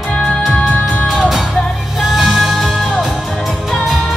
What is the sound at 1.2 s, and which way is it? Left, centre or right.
Music, centre.